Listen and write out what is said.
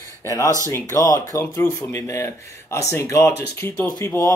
And I seen God come through for me, man. I seen God just keep those people off.